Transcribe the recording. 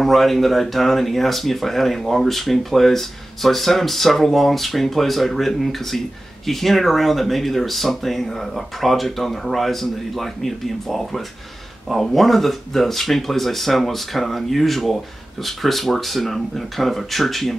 Writing that I'd done, and he asked me if I had any longer screenplays. So I sent him several long screenplays I'd written because he hinted around that maybe there was something, a project on the horizon that he'd like me to be involved with. One of the screenplays I sent was kind of unusual because Chris works in a kind of a churchy